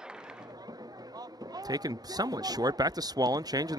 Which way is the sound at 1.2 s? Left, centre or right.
Right.